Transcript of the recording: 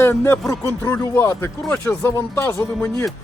Не проконтролювати. Коротше, завантажили мені.